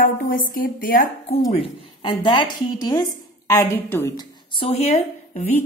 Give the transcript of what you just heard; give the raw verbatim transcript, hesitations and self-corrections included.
Allowed to escape, they are cooled and that heat is added to it. So here we